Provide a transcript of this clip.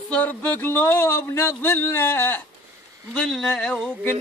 صر بقلوبنا ظله ظله.